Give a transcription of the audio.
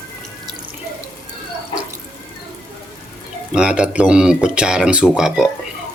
Mga 3 kutsarang suka po.